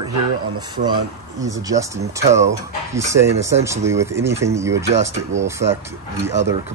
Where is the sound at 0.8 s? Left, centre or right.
Right.